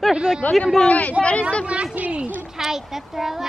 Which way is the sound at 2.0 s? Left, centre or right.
Right.